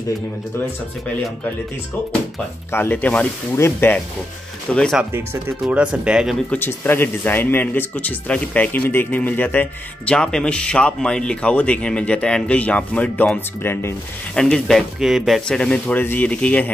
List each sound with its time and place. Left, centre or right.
2.9 s speech: left
3.5 s speech: left
4.7 s speech: centre
5.7 s speech: centre
6.6 s speech: left
10.0 s speech: centre
13.6 s speech: left
14.3 s speech: centre
15.0 s speech: centre
15.4 s speech: centre
15.9 s speech: left